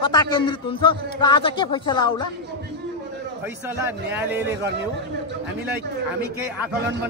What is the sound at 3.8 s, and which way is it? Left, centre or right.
Speech, centre.